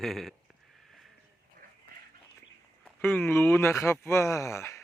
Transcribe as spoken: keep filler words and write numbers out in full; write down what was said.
เพิ่งรู้นะครับว่า